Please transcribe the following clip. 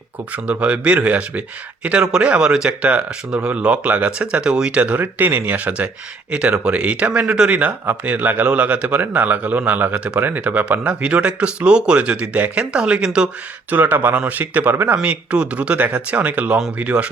খুব সুন্দরভাবে বের হয়ে আসবে। এটার উপরে আবার ওই যে একটা সুন্দরভাবে লক লাগাচ্ছে যাতে ওইটা ধরে টেনে নিয়ে আসা যায়। এটার উপরে এইটা ম্যান্ডেটরি না, আপনি লাগালেও লাগাতে পারেন, না লাগালেও না লাগাতে পারেন, এটা ব্যাপার না। ভিডিওটা একটু স্লো করে যদি দেখেন তাহলে কিন্তু চুলাটা বানানো শিখতে পারবেন। আমি একটু দ্রুত দেখাচ্ছি, অনেকে লং ভিডিও।